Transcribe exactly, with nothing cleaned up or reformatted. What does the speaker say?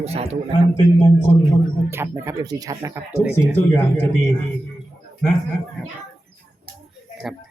สาธุนะครับ อันเป็นมงคล ชัดนะครับ FC ชัดนะครับตัวเลข ทุกสิ่งทุกอย่างจะดีนะ ครับ